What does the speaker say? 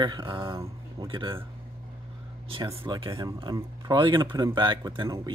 We'll get a chance to look at him. I'm probably gonna put him back within a week.